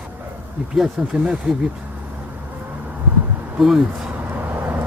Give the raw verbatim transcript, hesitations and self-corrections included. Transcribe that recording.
І п'ять сантиметрів від полуниці.